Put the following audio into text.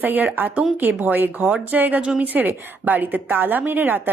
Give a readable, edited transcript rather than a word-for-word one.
SIR আতঙ্কে ভয়ে ঘর জায়গা জমি ছেড়ে বাড়িতে তালা মেরে।